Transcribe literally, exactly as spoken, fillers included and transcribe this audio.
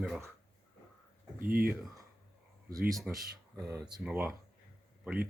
І, звісно ж, е, цінова політика.